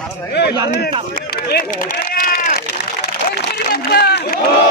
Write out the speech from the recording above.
Ganpati Bappa.